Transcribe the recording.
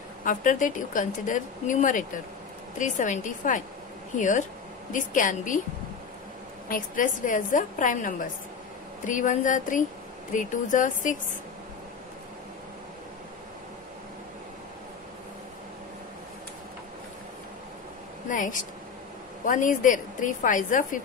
After that you consider numerator 375. Here this can be expressed as the prime numbers. 3 1s are 3, 3 2s are 6. Next 1 is there, 3 5s are 15.